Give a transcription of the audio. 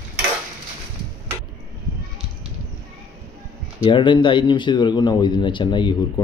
2ರಿಂದ 5 ನಿಮಿಷದವರೆಗೂ ನಾವು ಇದನ್ನು ಚೆನ್ನಾಗಿ ಹುರ್ಕೊಂಡು.